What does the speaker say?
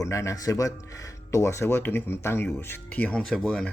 ได้นะเซิร์ฟเวอร์ ตัวเซิร์ฟเวอร์ตัวนี้ผมตั้งอยู่ที่ห้องเซิร์ฟเวอร์นะ